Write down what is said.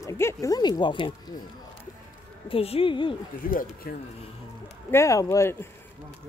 Let me walk in. Yeah. Because you got the camera in here. Yeah, but.